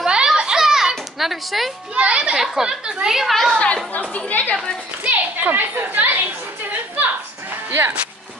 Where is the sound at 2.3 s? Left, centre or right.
Centre.